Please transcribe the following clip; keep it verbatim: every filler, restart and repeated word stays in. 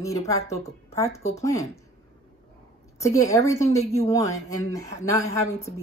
Need a practical, practical plan to get everything that you want and not having to be